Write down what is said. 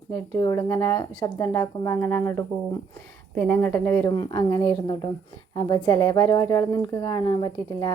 നെറ്റിയോളിങ്ങനെ ശബ്ദം ഉണ്ടാക്കുമ്പോൾ അങ്ങനെ അങ്ങോട്ട് പോവും, പിന്നെ അങ്ങോട്ട് തന്നെ വരും, അങ്ങനെ ഇരുന്നു കേട്ടോ. അപ്പോൾ ചില പരിപാടികളൊന്നും എനിക്ക് കാണാൻ പറ്റിയിട്ടില്ല.